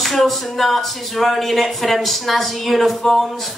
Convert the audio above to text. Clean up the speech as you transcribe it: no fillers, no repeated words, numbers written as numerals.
Sure some Nazis are only in it for them snazzy uniforms.